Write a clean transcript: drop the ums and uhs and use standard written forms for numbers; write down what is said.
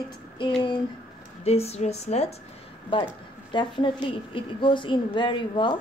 In this wristlet, but definitely it goes in very well.